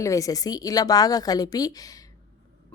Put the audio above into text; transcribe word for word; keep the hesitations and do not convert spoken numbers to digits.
వేసేసి ఇలా బాగా కలిపి.